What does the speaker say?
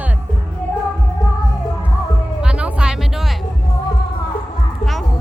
ด มาน้องสายมาด้วย เอา